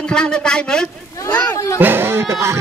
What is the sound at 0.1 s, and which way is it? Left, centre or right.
Speech, centre.